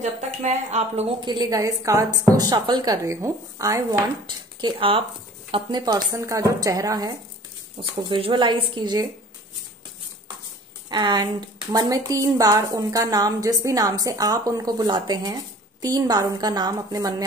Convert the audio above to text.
जब तक मैं आप लोगों के लिए गाइस कार्ड्स को शफल कर रही हूँ, I want कि आप अपने पर्सन का जो चेहरा है उसको विजुअलाइज कीजिए एंड मन में 3 बार उनका नाम, जिस भी नाम से आप उनको बुलाते हैं, 3 बार उनका नाम अपने मन में।